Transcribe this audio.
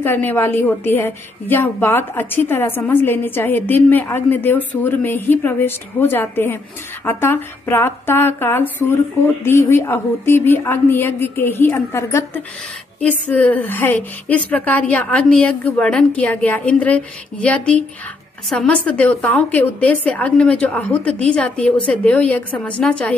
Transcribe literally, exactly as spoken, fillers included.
करने वाली होती है। यह बात अच्छी तरह समझ लेनी चाहिए। दिन में अग्निदेव सूर्य में ही प्रविष्ट हो जाते हैं, अतः प्रातः काल सूर्य को दी हुई आहुति भी अग्नि यज्ञ के ही अंतर्गत इस है। इस प्रकार यह अग्नि यज्ञ वर्णन किया गया। इंद्र यदि समस्त देवताओं के उद्देश्य से अग्नि में जो आहुति दी जाती है उसे देव यज्ञ समझना चाहिए।